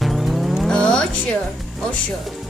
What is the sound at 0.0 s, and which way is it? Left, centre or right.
Music, centre.